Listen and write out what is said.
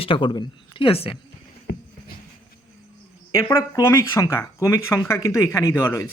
চেষ্টা করবেন, ঠিক আছে। এরপরে ক্রমিক সংখ্যা, ক্রমিক সংখ্যা কিন্তু এখানেই দেওয়া রয়েছে।